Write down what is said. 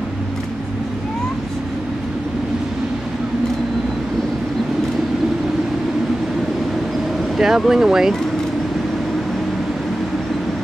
Dabbling away.